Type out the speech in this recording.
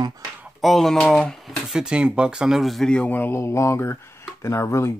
All in all, for 15 bucks, I know this video went a little longer than I really